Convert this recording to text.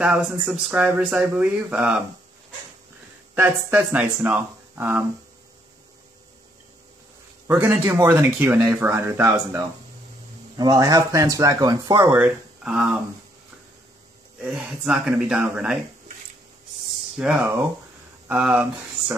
Subscribers, I believe. That's nice and all. We're going to do more than a Q&A for 100,000 though. And while I have plans for that going forward, it's not going to be done overnight. So,